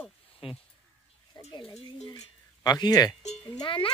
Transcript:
बाकी है ना ना।